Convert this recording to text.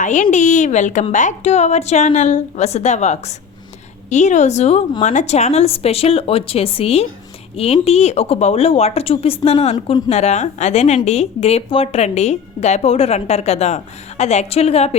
Hi అండి, welcome back to our channel Vasudha walks. ఈరోజు మన ఛానల్ స్పెషల్ వచ్చేసి ఏంటి, ఒక బౌల్లో వాటర్ చూపిస్తున్నాను అనుకుంటున్నారా? అదేనండి, గ్రేప్ వాటర్ అండి, గాయ పౌడర్ అంటారు కదా. అది యాక్చువల్గా.